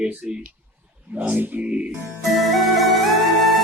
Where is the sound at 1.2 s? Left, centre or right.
Right.